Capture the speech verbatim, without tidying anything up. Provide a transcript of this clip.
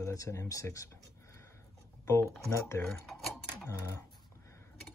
That's an M six bolt nut there. Uh,